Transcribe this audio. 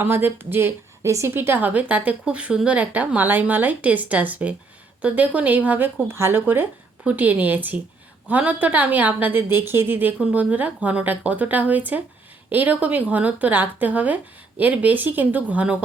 আমাদের যে রেসিপিটা হবে তাতে খুব সুন্দর একটা মালাই মালাই টেস্ট আসবে। তো দেখুন, এইভাবে খুব ভালো করে ফুটিয়ে নিয়েছি। ঘনত্বটা আমি আপনাদের দেখিয়ে দিই। দেখুন বন্ধুরা, ঘনটা কতটা হয়েছে। এইরকমই ঘনত্ব রাখতে হবে, এর বেশি কিন্তু ঘন।